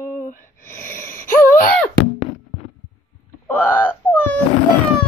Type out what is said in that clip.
Hello! What was that?